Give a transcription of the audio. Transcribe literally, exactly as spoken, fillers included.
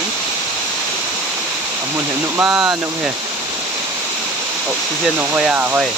Amun he nu ma nu he. Oxygen no hoi a hoi.